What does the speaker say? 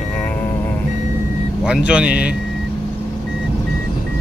완전히.